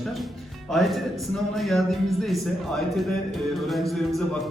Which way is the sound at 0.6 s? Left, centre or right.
Centre.